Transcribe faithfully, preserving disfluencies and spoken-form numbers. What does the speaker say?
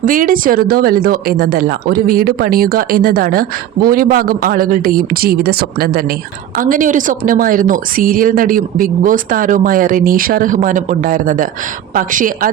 വീട് ചെറുതോ വലുതോ എന്നതല്ല, ഒരു വീട് പണിയുക എന്നതാണ് ഭൂരിഭാഗം ആളുകളുടെയും ജീവിത സ്വപ്നം തന്നെ. അങ്ങനെ ഒരു സ്വപ്നമായിരുന്നു സീരിയൽ നടിയും ബിഗ് ബോസ് താരവുമായ റെനീഷ റഹ്മാനും ഉണ്ടായിരുന്നത്. പക്ഷേ.